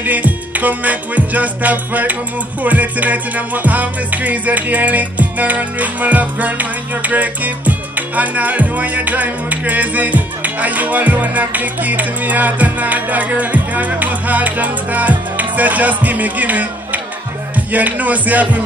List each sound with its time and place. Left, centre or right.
0.0 s music: right